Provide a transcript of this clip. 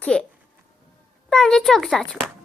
Ki? Bence çok saçma.